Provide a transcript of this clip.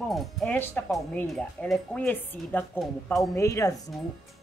Bom, esta palmeira, ela é conhecida como palmeira azul.